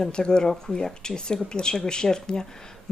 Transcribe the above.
Roku, jak 31 sierpnia.